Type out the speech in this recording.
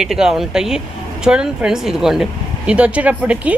గా ఉంటాయి. చూడండి ఫ్రెండ్స్, ఇదిగోండి, ఇది వచ్చేటప్పటికి.